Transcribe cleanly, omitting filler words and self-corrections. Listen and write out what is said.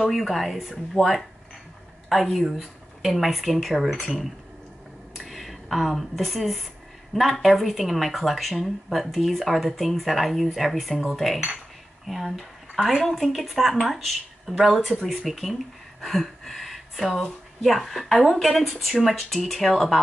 Show you guys what I use in my skincare routine. This is not everything in my collection, but these are the things that I use every single day. And I don't think it's that much, relatively speaking. So yeah, I won't get into too much detail about